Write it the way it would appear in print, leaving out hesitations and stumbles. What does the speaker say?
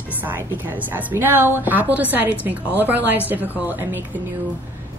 Side because, as we know, Apple decided to make all of our lives difficult and make the new